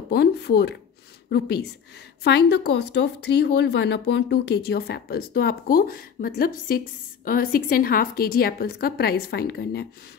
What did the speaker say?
Upon 4 rupees. Find the cost of 3 whole 1 upon 2 kg of apples. तो आपको मतलब 6.5 kg apples का price find करना है।